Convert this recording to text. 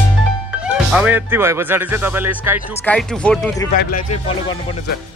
अब यति भए पछाडि चाहिँ तपाईँले sky 24235लाई चाहिँ फलो गर्नुपर्ने छ।